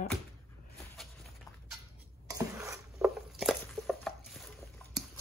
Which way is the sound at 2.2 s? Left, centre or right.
Centre.